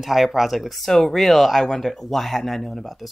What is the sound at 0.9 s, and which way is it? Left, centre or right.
Speech, centre.